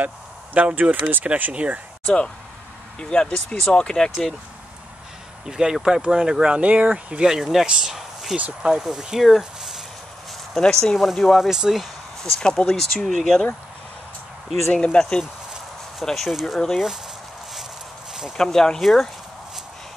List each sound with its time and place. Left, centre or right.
0.6 s speech: right
3.0 s speech: centre
5.4 s speech: centre
7.2 s speech: centre
10.6 s speech: centre
11.0 s speech: centre
12.2 s speech: centre
14.7 s speech: centre
16.0 s speech: centre
18.4 s speech: centre